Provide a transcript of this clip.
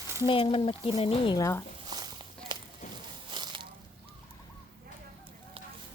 แมงมันมากินอันนี้อีกแล้วอะ